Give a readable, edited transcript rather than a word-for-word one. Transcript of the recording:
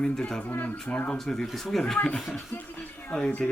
국민들 다 보는 중앙방송에서 이렇게 소개를 아, 이게 되게.